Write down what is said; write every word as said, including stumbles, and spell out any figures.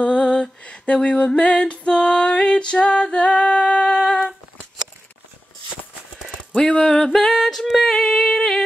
That we were meant for each other. We were a match made.